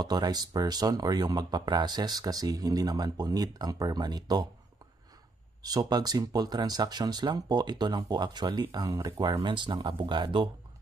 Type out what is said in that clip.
Authorized person or yung magpa-process kasi hindi naman po need ang perma nito. So pag simple transactions lang po, ito lang po actually ang requirements ng abogado.